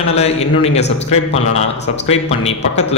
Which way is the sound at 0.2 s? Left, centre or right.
Centre.